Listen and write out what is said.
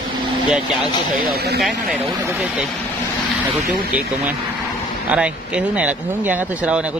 Và chợ siêu thị đồ các cái nó đầy đủ nha cô chú anh chị. Này cô chú anh chị cùng em. Ở đây cái hướng này là cái hướng ra ngã tư Sa Đôi nè cô.